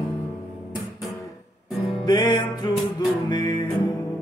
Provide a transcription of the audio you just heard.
Dentro do meu.